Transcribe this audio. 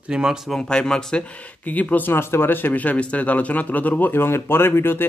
3 marks এবং 5 মার্কসে কী কী প্রশ্ন আসতে পারে সে বিষয়ে বিস্তারিত আলোচনা তুলে ধরবো। এবং এর পরের ভিডিওতে